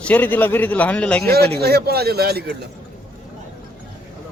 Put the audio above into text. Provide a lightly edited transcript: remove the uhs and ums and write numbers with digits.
शर्यतीला बिर्यतीला हाणलेला आहे की नाही पलीकडे? हे पळालेलं आहे अलीकडलं.